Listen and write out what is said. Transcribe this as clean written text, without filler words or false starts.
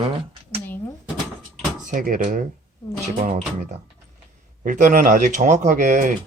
네. 세 개를 집어넣어 줍니다. 일단은 아직 정확하게.